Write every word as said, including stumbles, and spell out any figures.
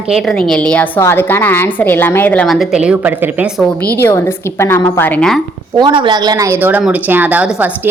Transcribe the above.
கேட்டிருந்தீங்க இல்லையா? ஸோ அதுக்கான ஆன்சர் எல்லாமே இதில் வந்து தெளிவுபடுத்தியிருப்பேன். ஸோ வீடியோ வந்து ஸ்கிப் பண்ணாமல் பாருங்கள். போன விளாகில் நான் இதோட முடித்தேன். அதாவது ஃபஸ்ட்.